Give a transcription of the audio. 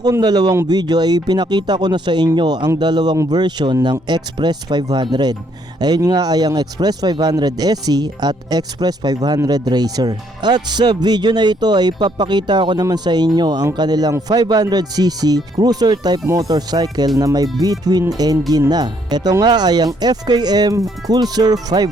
Kung dalawang video ay pinakita ko na sa inyo ang dalawang version ng Express 500. Ayun nga ay ang Express 500 SC at Express 500 Racer. At sa video na ito ay papakita ko naman sa inyo ang kanilang 500cc cruiser type motorcycle na may V-twin engine na. Ito nga ay ang FKM Coolzer.